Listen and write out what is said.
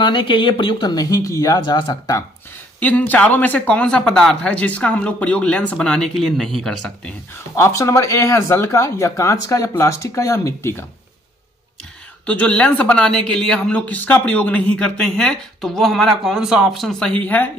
बनाने के लिए प्रयुक्त नहीं किया जा सकता। इन चारों में से कौन सा पदार्थ है जिसका हम लोग प्रयोग लेंस बनाने के लिए नहीं कर सकते हैं? Option number A है जल का, या कांच का, या प्लास्टिक का, या मिट्टी का। तो जो लेंस बनाने के लिए हम लोग किसका प्रयोग नहीं करते हैं, तो वो हमारा कौन सा ऑप्शन सही है?